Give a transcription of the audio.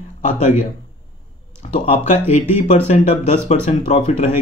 आता गया। तो आपका 80% अब 10% प्रॉफिट रह।